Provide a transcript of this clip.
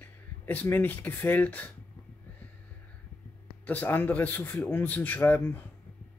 Es mir nicht gefällt, dass andere so viel Unsinn schreiben.